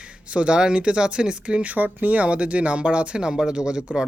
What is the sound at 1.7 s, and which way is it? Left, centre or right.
Speech, right.